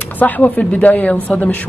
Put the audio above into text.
صح هو في البداية ينصدم.